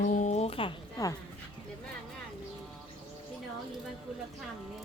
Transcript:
ค่ะ ค่ะ เดี๋ยวมางาน พี่น้องอยู่บ้านกุลคำนี่